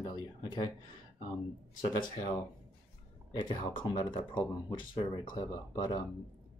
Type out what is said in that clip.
Value. Okay, so that's how Ekahau combated that problem, which is very, very clever. But